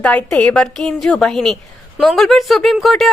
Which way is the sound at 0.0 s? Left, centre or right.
Left.